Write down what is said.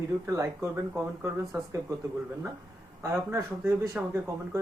ভিডিওটা লাইক করবেন, কমেন্ট করবেন, সাবস্ক্রাইব করতে ভুলবেন না। আর আপনারা সবথেকে বেশি আমাকে কমেন্ট করে।